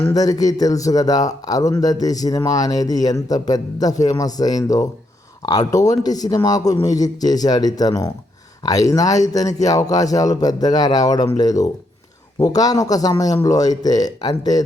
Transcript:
అందరికీ తెలుసు కదా అరుంధతి సినిమా అనేది ఎంత పెద్ద ఫేమస్ అయిందో. అటువంటి సినిమాకు మ్యూజిక్ చేశాడు ఇతను. అయినా ఇతనికి అవకాశాలు పెద్దగా రావడం లేదు. ఒకానొక సమయంలో అయితే అంటే.